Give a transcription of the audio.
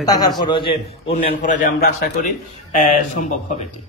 থাকার পরেও যে উন্নয়ন করা যায়, আমরা আশা করি সম্ভব হবে।